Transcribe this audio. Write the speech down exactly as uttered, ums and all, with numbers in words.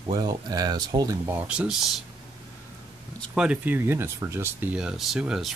Well as holding boxes. That's quite a few units for just the uh, Suez.